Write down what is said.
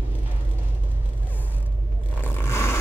(no speech)